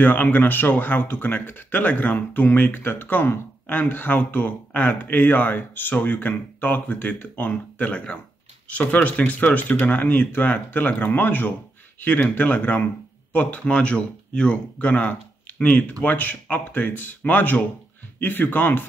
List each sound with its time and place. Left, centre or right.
0.0 s speech: left